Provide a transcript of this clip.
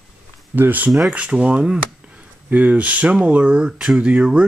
This next one is similar to the original.